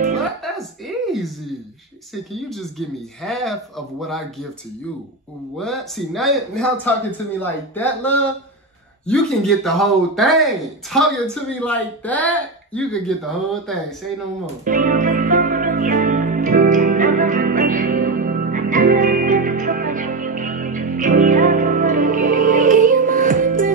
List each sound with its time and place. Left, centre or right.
0.4 s a sound: centre
2.3 s a man's voice: centre
5.6 s a man's voice: centre
14.4 s music: right